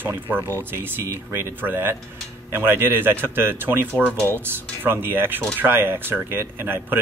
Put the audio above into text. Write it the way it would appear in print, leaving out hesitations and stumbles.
24 volts AC rated for that. And what I did is I took the 24 volts from the actual triac circuit and I put